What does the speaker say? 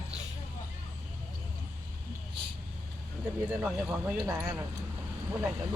มันจะมีแต่น้องเจ้าของมาอยู่หน้าน่ะผู้นั้นก็